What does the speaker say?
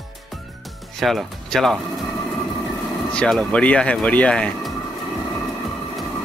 चलो चलाओ, चलो बढ़िया है बढ़िया है।